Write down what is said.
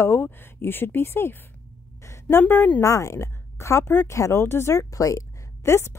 You should be safe. Number 9, CopperKettle Dessert Plate. This